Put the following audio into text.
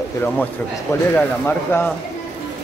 Te lo muestro. ¿Cuál era la marca?